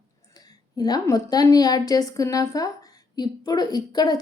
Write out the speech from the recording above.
ఇలా మొత్తాన్ని యాడ్ చేసుకున్నాక ఇప్పుడు ఇక్కడ.